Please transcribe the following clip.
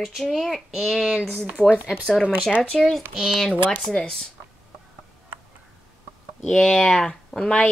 Christian here, and this is the fourth episode of my Shoutout series, and watch this. Yeah, one of my